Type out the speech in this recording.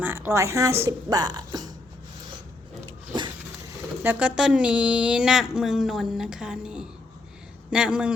มาก150 บาท แล้วก็ต้นนี้ณเมืองนนท์นะคะนี่ณเมือง